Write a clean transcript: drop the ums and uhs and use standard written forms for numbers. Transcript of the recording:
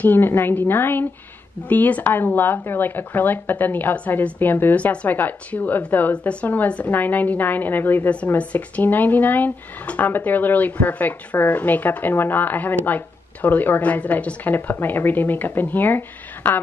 $15.99. These I love. They're like acrylic, but then the outside is bamboo. Yeah, so I got two of those. This one was $9.99, and I believe this one was $16.99. But they're literally perfect for makeup and whatnot. I haven't like totally organized it. I just kind of put my everyday makeup in here.